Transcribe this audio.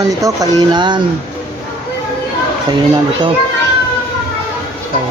Ito, kainan. Kainan ito. So,